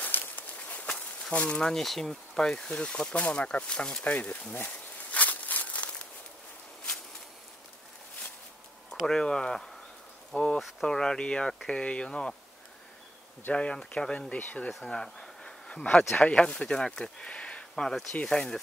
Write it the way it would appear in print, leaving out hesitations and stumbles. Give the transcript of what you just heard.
そんなに心配することもなかったみたいですね。これはオーストラリア経由のジャイアントキャベンディッシュですが、まあジャイアントじゃなくまだ小さいんです。